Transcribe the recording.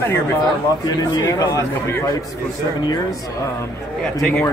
Been here before. Lafayette, Indiana. Been making pipes for 7 years. Yeah, take more.